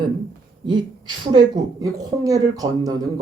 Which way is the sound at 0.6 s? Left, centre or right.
Centre.